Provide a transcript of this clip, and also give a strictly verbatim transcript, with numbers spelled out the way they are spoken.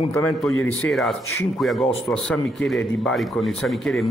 Appuntamento ieri sera cinque agosto a San Michele di Bari con il San Michele.